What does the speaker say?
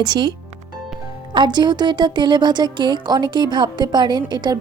আর যেহেতু এটা তেলে ভাজা কেক, অনেকেই ভাবতে পারেন এটার